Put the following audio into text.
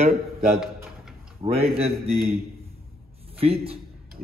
That raises the feet.